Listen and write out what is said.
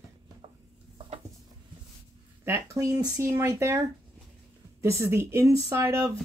That clean seam right there. This is the inside of